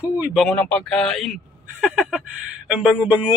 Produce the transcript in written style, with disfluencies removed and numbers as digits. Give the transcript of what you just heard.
Uy, bango ng pagkain. Ang bango-bango.